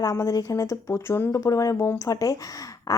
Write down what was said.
আমাদের এখানে তো প্রচণ্ড পরিমাণে বোম ফাটে।